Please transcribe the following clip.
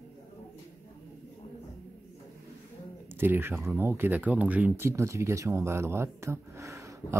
Téléchargement, ok d'accord. Donc j'ai une petite notification en bas à droite.